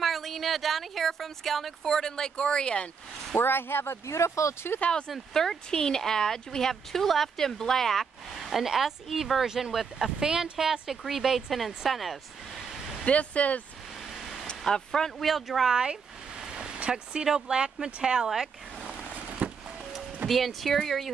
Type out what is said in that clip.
Marlena Donna here from Skalnek Ford in Lake Orion, where I have a beautiful 2013 Edge. We have two left in black, an SE version with a fantastic rebates and incentives. This is a front wheel drive, tuxedo black metallic. The interior, you